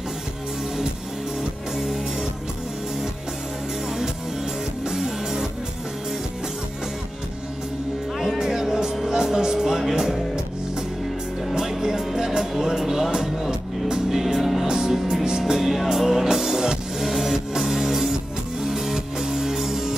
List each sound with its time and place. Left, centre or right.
1.4 s music: centre
4.8 s music: centre
8.4 s music: centre
11.5 s music: centre
14.0 s music: centre
15.2 s music: right
15.6 s music: centre